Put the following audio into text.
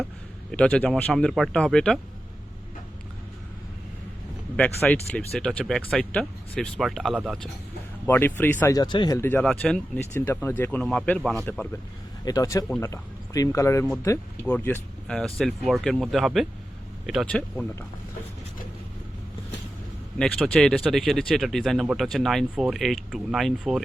এটা হচ্ছে জামার সামনের পার্টটা হবে, এটা back side sleeves, এটা হচ্ছে ব্যাক সাইডটা, স্লিভস পার্ট আলাদা আছে। Body free size আছে, হেলদি যারা আছেন নিশ্চিন্তে আপনারা যে কোনো মাপের বানাতে পারবেন। এটা হচ্ছে ওড়নাটা, ক্রিম কালারের মধ্যে গর্জিয়াস সেলফ ওয়ার্কের মধ্যে হবে। এটা হচ্ছে ওড়নাটা। নেক্সট হচ্ছে এই ড্রেসটা দেখিয়ে দিচ্ছি। এটা ডিজাইন নম্বরটা হচ্ছে 9482, 94।